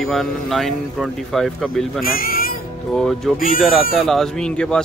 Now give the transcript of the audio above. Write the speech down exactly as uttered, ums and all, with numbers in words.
One nine twenty five का bill बना है। तो जो भी इधर आता है लाजमी इनके पास।